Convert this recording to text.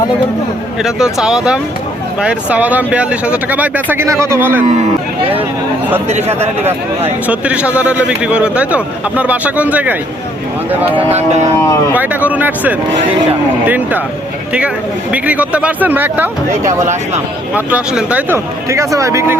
এটা তো চাওয়া দাম, ভাইয়ের চাওয়া দাম 42,000 টাকা। ভাই, বেচা কিনা কত বলেন? 36,000। 36,000 হলে বিক্রি করবেন, তাই তো? আপনার বাসা কোন জায়গায়? কয়টা গরু নাটছেন? তিনটা। ঠিক আছে, বিক্রি করতে পারছেন ভাই একটাও? মাত্র আসলেন, তাই তো? ঠিক আছে ভাই, বিক্রি।